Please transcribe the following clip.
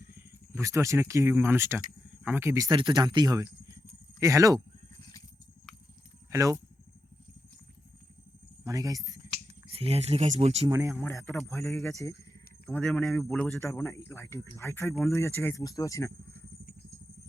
বুঝতে পারছি না কি মানুষটা, আমাকে বিস্তারিত জানতেই হবে। এ হ্যালো হ্যালো, মানে guys seriously guys বলছি, মানে আমার এতটা ভয় লেগে গেছে তোমাদের, মানে আমি বলে বোঝাতে পারবো না। Light light fight বন্ধ হয়ে যাচ্ছে গাইস, বুঝতে পারছি না।